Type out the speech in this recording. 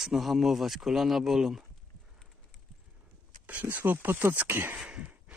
Mocno hamować, kolana bolą. Przysłop Potocki.